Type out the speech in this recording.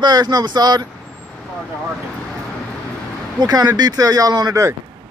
Badge number, Sergeant? Sergeant Harkins. What kind of detail y'all on today?